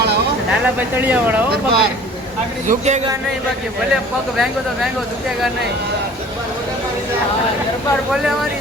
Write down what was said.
લાલાભાઈ તળિયા વાળા હો બાકી. ઝુકેગા નહીં બાકી, ભલે પગ ભેંગો તો ભેંગો, ઝુકેગા નહીં. હા, દરબાર બોલે મારી.